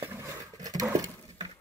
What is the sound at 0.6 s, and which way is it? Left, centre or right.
Patter, right.